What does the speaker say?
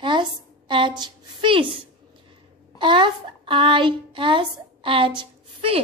S H fish. F I S H fish.